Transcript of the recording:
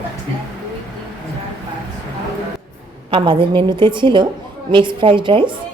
আমাদের মেনুতে ছিল mixed fried rice.